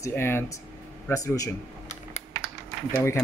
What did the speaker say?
The end resolution. And then we can